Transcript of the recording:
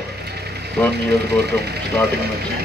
డోన్ నియోజకవర్గం స్టార్టింగ్ నుంచి.